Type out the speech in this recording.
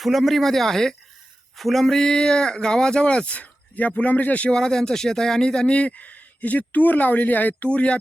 फुलंब्रीमध्ये आहे. फुलंब्री गावाजवळच या फुलंब्रीच्या शिवारात यांचं शेत आहे आणि त्यांनी ही जी तूर लावलेली आहे, तूर या.